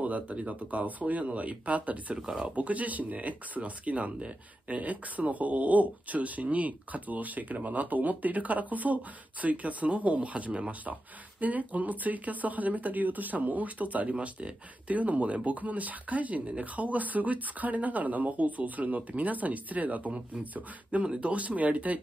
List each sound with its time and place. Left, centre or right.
0.0 s speech: right
21.0 s speech: right